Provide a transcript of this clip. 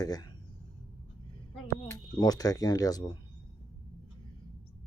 থেকে মোড় থেকে কিনে নিয়ে আসবো।